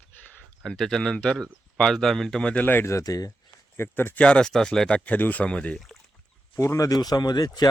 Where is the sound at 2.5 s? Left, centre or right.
Left.